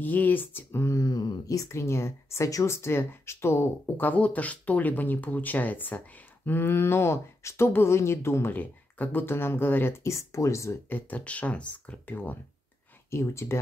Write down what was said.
Есть искреннее сочувствие, что у кого-то что-либо не получается. Но что бы вы ни думали, как будто нам говорят, используй этот шанс, Скорпион, и у тебя